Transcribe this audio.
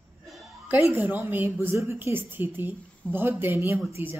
कई घरों में बुजुर्ग की स्थिति बहुत दयनीय होती जा।